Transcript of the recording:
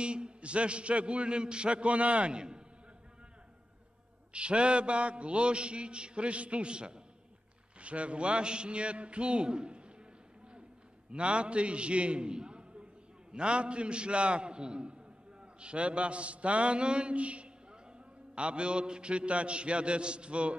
Ze szczególnym przekonaniem. Trzeba głosić Chrystusa, że właśnie tu, na tej ziemi, na tym szlaku trzeba stanąć, aby odczytać świadectwo.